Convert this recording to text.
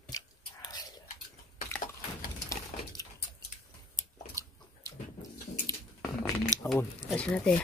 Tam sim no ces.